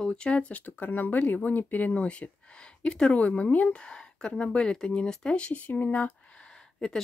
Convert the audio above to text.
Получается, что карнабель его не переносит. И второй момент. Карнабель — это не настоящие семена, это